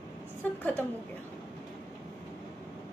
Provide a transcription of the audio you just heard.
सब खत्म हो गया।